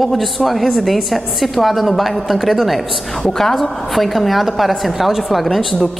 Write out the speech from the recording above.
De sua residência situada no bairro Tancredo Neves. O caso foi encaminhado para a Central de Flagrantes do